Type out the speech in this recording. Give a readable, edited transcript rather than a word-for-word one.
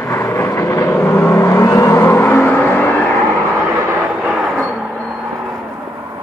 (no speech)